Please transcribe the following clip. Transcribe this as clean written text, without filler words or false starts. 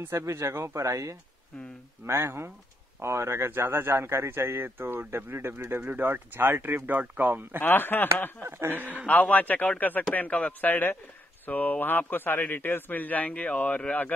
इन सभी जगहों पर आइए, मैं हूँ। और अगर ज्यादा जानकारी चाहिए तो www.jhartrip.com आप वहाँ चेकआउट कर सकते हैं, इनका वेबसाइट है। सो वहाँ आपको सारे डिटेल्स मिल जाएंगे। और अगर